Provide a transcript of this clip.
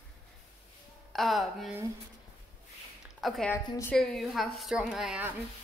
Okay, I can show you how strong I am.